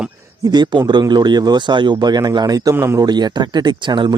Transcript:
இதே போன்ற உங்களுடைய விவசாய உபகரணங்கள் அனைத்தும் நம்மளுடைய Tractor Tech channel.